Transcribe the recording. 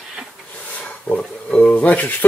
Вот. Значит, что